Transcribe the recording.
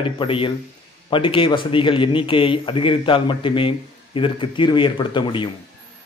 அடிப்படையில் படுக்கை வசதிகள் எண்ணிக்கையை அதிகரித்தால் மட்டுமே இதற்கு தீர்வு ஏற்படுத்த முடியும்.